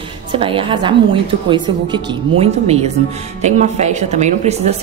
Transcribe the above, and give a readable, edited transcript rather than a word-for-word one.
Você vai arrasar muito com esse look aqui, muito mesmo. Tem uma festa também, não precisa ser.